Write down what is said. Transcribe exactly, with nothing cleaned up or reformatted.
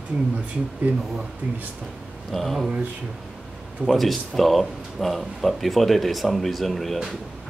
I think I feel pain or what, I think it stopped. I'm not very sure. Once it stopped, uh, but before that there's some reason. Real.